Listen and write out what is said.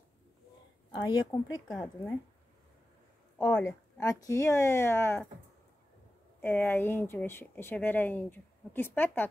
Aí é complicado, né? Olha, aqui é a Índio, Echeveria Índio. Que espetáculo.